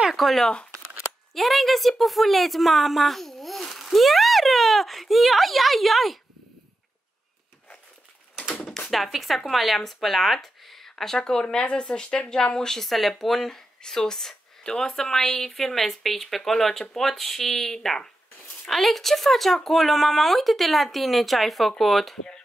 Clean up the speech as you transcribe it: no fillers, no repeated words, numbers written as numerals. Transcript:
Acolo? Iar ai găsit pufuleț, mama? Iară! Iai, iai, iai! Da, fix acum le-am spălat, așa că urmează să șterg geamul și să le pun sus. O să mai filmez pe aici, pe acolo ce pot și da. Alec, ce faci acolo, mama? Uite-te la tine ce ai făcut.